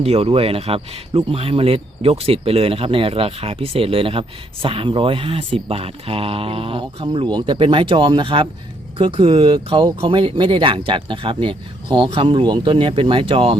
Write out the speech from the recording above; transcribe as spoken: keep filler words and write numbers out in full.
เดียวด้วยนะครับ ลูกไม้เมล็ดยกสิทธิ์ไปเลยนะครับ ในราคาพิเศษเลยนะครับ สามร้อยห้าสิบ บาทครับหอคำหลวงแต่เป็นไม้จอมนะครับ ก็คือเขาเขาไม่ไม่ได้ด่างจัดนะครับเนี่ยหอคำหลวงต้นนี้เป็นไม้จอม